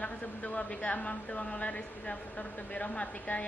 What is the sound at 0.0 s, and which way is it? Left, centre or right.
A woman's voice, left.